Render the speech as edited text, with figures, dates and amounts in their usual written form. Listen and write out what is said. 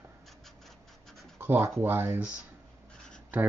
clockwise direction.